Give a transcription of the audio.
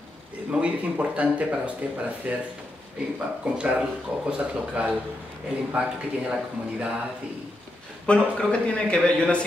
Es muy importante para usted para comprar cosas local, el impacto que tiene la comunidad y... Bueno, creo que tiene que ver, yo nací